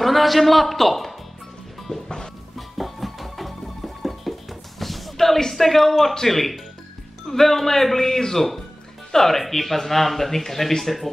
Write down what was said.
Pronađem laptop. Da li ste ga uočili? Veoma je blizu. Dobro, ekipa, znam da nikad ne biste